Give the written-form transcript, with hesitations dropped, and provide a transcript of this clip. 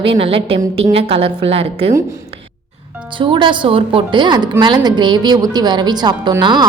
நல்லா டெம்டிங்காக கலர்ஃபுல்லாக இருக்குது. சூடாக சோறு போட்டு அதுக்கு மேலே இந்த கிரேவியை ஊற்றி விரவி சாப்பிட்டோன்னா.